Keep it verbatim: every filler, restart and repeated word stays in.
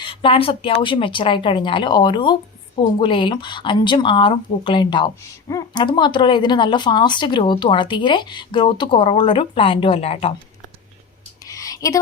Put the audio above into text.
Plants അത്യാവശ്യം മെച്ചറായി കഴിഞ്ഞാൽ ഓരോ പൂങ്കുലയിലും അഞ്ചും ആറും പൂക്കളുണ്ടാവും. അതുമാത്രമല്ല, ഇതിന് നല്ല ഫാസ്റ്റ് ഗ്രോത്തുമാണ്. തീരെ ഗ്രോത്ത് കുറവുള്ളൊരു പ്ലാന്റും അല്ല കേട്ടോ ഇത്.